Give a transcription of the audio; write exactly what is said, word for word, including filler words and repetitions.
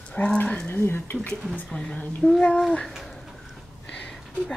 Rah. Okay, now you have two kittens going behind you. Rah.